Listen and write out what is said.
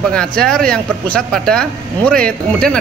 Pengajar yang berpusat pada murid. Kemudian.